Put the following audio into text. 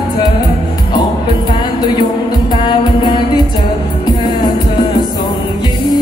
เธอออกเป็นแฟนตัวยงตั้งแต่วันแรกที่เจอแค่เธอส่งยิ้ม